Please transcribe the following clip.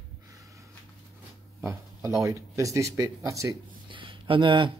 Oh, I lied. There's this bit, that's it. And